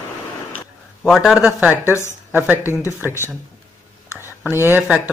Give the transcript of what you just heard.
What are the factors affecting the friction? మనం ఏ ఏ factor